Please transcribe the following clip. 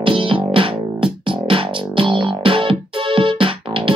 (no speech)